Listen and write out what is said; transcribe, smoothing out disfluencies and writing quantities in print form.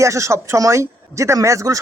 আসে সব সময়, যেটা ম্যাচগুলো।